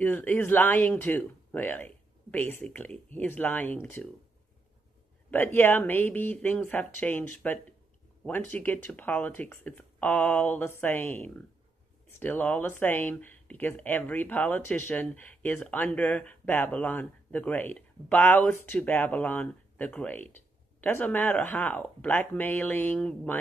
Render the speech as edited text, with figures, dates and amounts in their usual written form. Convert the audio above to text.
He's lying too, really, basically. He's lying too. But yeah, maybe things have changed, but once you get to politics, it's all the same. Still all the same, because every politician is under Babylon the Great, bows to Babylon the Great. Doesn't matter how, blackmailing,